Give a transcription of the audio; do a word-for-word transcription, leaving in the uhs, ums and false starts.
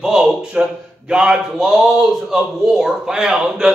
Invokes God's laws of war found.